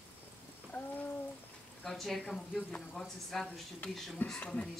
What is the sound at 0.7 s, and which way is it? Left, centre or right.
Speech, left.